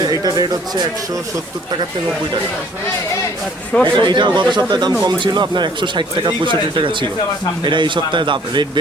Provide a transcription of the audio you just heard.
এটা রেট হচ্ছে 170 টাকা থেকে 90 টাকা। এটাও গত সপ্তাহে দাম কম ছিল, আপনার 160 টাকা 65 টাকা ছিল। এটা এই সপ্তাহে দাম রেট।